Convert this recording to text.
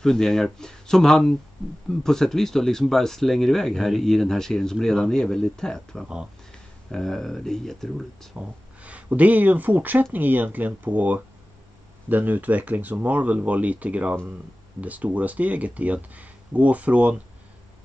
Funderingar som han på sätt och vis då liksom bara slänger iväg här i den här serien som redan är väldigt tät. Va? Ja. Det är jätteroligt. Ja. Och det är ju en fortsättning egentligen på den utveckling som Marvel var lite grann det stora steget i. Att gå från